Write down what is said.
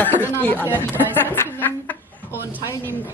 Gewinner nachher die 3 Sets gewinnen und teilnehmen.